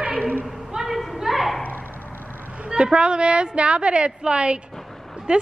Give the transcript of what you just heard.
When it's wet. The problem is now that it's like, this